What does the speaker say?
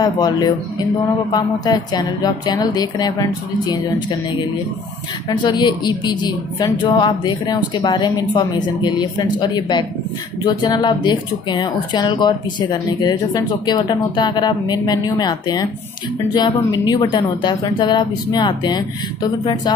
है वॉल्यूम। इन दोनों का काम होता है चैनल, जो आप चैनल देख रहे हैं फ्रेंड्स उसे चेंज वेंज करने के लिए फ्रेंड्स। और ये EPG friends जो आप देख रहे हैं उसके बारे में इंफॉर्मेशन के लिए फ्रेंड्स। और ये बैक, जो चैनल आप देख चुके हैं उस चैनल को और पीछे करने के लिए। जो friends okay button होता है, अगर आप मेन मेन्यू में आते हैं फ्रेंड्स, जो यहाँ पर मेन्यू बटन होता है फ्रेंड्स, अगर आप इसमें आते हैं तो फिर फ्रेंड्स।